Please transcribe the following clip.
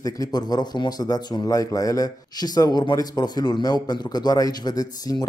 Clipuri, vă rog frumos să dați un like la ele și să urmăriți profilul meu, pentru că doar aici vedeți singura